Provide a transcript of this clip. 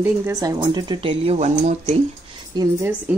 Ending this, I wanted to tell you one more thing. In